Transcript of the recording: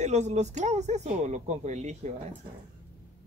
Los clavos, eso lo compra Eligio, eso.